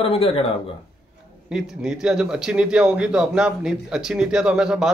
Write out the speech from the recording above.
बारे में क्या कहना है आपका? नीतियाँ जब अच्छी नीतियाँ होगी तो अपने आप अच्छी नीतियाँ तो हमेशा बात।